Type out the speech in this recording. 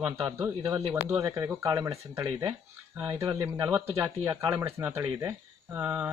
ಇರುವಂತಹದ್ದು. ಇದರಲ್ಲಿ 1.5 ಎಕರೆಗೂ ಕಾಳುಮೆಣಸಿನ ತಳಿ ಇದೆ. ಇದರಲ್ಲಿ 40 ಜಾತಿಯ ಕಾಳುಮೆಣಸಿನ ತಳಿ ಇದೆ.